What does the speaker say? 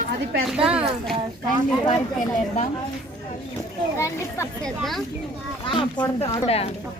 అది పెద్ద. రండి, పార్క్ వెళ్ళేద్దాం. రండి, పక్కద్దాం.